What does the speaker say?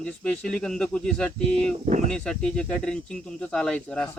म्हणजे स्पेशली कंदकुजीसाठी, हुमणीसाठी जे काय ड्रेंचिंग तुमचं चालायचं.